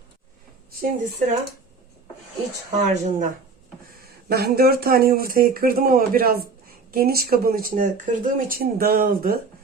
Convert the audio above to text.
Şimdi sıra iç harcında. Ben 4 tane yumurtayı kırdım ama biraz geniş kabın içine kırdığım için dağıldı.